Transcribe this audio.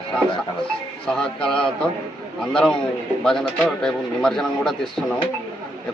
సహకారాలతో అందరం భజనతో రేపు నిమజ్జనం కూడా తీస్తున్నాము.